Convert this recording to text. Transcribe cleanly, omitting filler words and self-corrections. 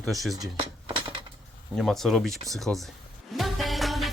Też jest dzień. Nie ma co robić psychozy. Na peronie.